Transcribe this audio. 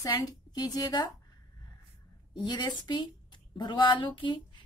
Send कीजिएगा ये recipe भरुआ आलू की।